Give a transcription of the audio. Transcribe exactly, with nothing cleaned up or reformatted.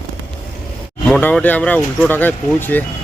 মোটামুটি আমরা উল্টো টাকায় পৌঁছে।